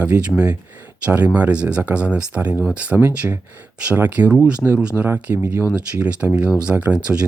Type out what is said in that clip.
Wiedźmy, czary mary zakazane w Starym Nowym Testamencie, wszelakie różne, różnorakie miliony czy ileś tam milionów zagrań codziennie.